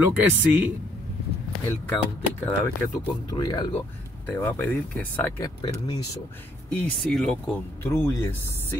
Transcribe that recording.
Lo que sí, el county, cada vez que tú construyes algo, te va a pedir que saques permiso. Y si lo construyes.